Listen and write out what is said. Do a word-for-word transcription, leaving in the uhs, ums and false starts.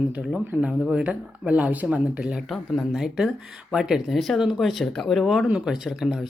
വന്നിട്ടുള്ളൂ. രണ്ടാമത് പോയിട്ട് വെള്ളം ആവശ്യം വന്നിട്ടില്ല കേട്ടോ. അപ്പം നന്നായിട്ട് വാട്ടിയെടുത്തതിന് ശേഷം അതൊന്ന് കുഴച്ചെടുക്കുക. ഒരുപാടൊന്നും കുഴച്ചെടുക്കേണ്ട ആവശ്യം.